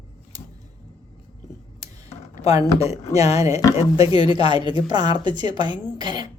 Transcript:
പണ്ട് ഞാൻ എന്തൊക്കെയൊരു കാര്യമൊക്കെ പ്രാർത്ഥിച്ച് ഭയങ്കര.